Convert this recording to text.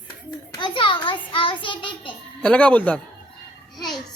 अच्छा, आवाज येते ते. त्याला काय बोलतात? हाय.